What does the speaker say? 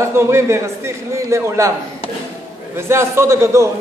אנחנו אומרים, וארשתיך לי לעולם. וזה הסוד הגדול.